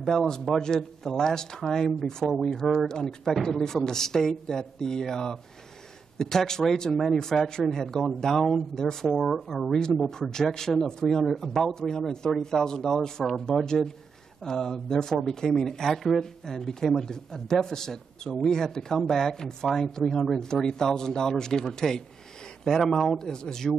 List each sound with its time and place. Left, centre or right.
0.3 s speech: centre
2.6 s speech: centre
2.9 s speech: centre
9.1 s speech: centre
9.7 s speech: centre